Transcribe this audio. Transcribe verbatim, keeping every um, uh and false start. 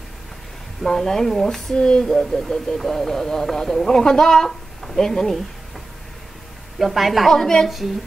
马来模式的的的的的的的的，我刚刚看到啊，哎，哪里？有白白哦，这边。